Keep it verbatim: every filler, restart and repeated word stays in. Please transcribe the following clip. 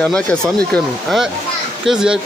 Anaka sani kanu. Eh, kezi.